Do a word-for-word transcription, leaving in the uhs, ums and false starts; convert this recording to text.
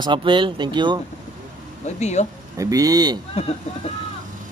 Mas Kapil, thank you. Y B, oh. Maybe.